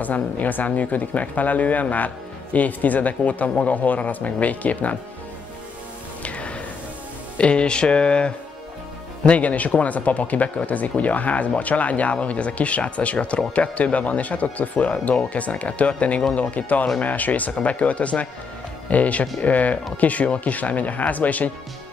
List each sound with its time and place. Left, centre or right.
0.0 s speech: left
6.2 s music: left
7.3 s speech: left
9.2 s speech: left